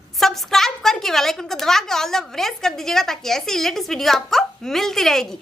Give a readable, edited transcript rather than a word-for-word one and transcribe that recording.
Subscribe करके bell icon को दबा के all the press कर दीजिएगा ताकि ऐसी लेटेस्ट वीडियो आपको मिलती रहेगी।